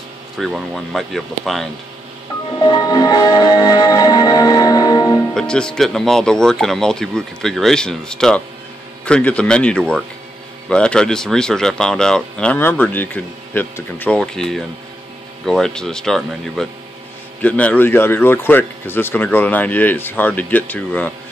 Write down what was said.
311 might be able to find. But just getting them all to work in a multiboot configuration was tough. Couldn't get the menu to work. But after I did some research, I found out, and I remembered you could hit the control key and go right to the start menu, but getting that really got to be real quick because it's going to go to 98. It's hard to get to.